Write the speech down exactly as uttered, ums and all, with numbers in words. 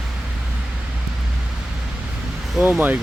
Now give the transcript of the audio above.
Oh my.